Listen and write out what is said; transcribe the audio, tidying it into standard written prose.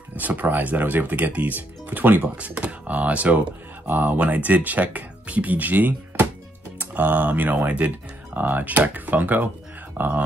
Surprised that I was able to get these for 20 bucks. So when I did check PPG, you know, when I did check Funko,